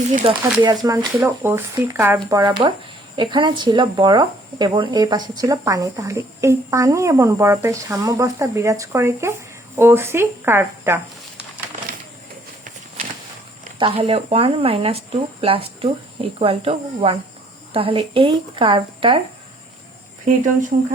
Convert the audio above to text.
দশা বিরাজমান ছিল ওসি কার্ভ বরাবর। এখানে ছিল বরফ এবং এই পাশে ছিল পানি। তাহলে এই পানি এবং বরফের সাম্যাবস্থা বিরাজ করে কে? ওসি কার্ভটা। তাহলে 1 minus 2 plus 2 equal to 1। তাহলে এই কার্ভটার ফ্রিডম সংখ্যা।